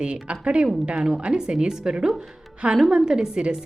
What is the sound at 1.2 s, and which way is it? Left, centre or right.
A woman's voice, right.